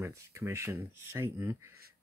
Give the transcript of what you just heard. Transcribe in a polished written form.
Commission Satan.